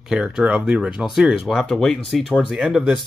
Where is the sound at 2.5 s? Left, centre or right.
Centre.